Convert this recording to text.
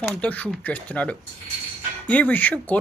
ఫోన్తో షూట్ చేస్తున్నాడు. ఈ విషయం.